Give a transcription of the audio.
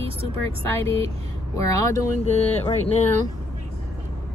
Super excited. We're all doing good right now.